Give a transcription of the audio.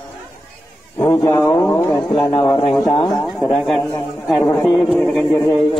hijau dan celana warna hitam, sedangkan Air Bersih menggunakan jersey.